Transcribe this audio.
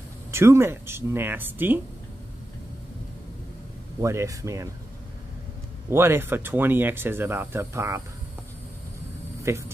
Two match nasty. What if, man? What if a 20x is about to pop?